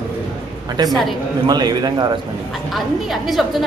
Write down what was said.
అంటే సరే. మిమ్మల్ని ఏ విధంగా హరాస్మెంట్? అన్ని చెప్తున్నా.